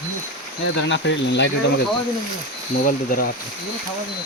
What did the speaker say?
হ্যাঁ, ধরেন আপনি লাইট আমাকে মোবাইল তো ধরা।